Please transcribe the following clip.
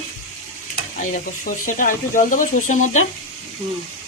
আর এই দেখো সর্ষেটা, আর একটু জল দেবো সর্ষের মধ্যে।